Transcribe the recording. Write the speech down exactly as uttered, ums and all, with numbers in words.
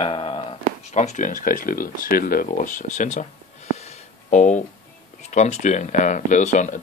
Er strømstyringskredsløbet til øh, vores sensor. Og strømstyring er lavet sådan, at.